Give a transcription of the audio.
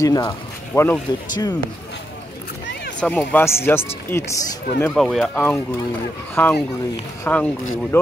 Dinner, one of the two. Some of us just eat whenever we are hungry, hungry, hungry. We don't.